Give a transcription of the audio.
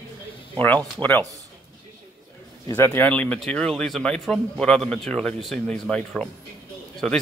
What else? What else? Is that the only material these are made from? What other material have you seen these made from? So this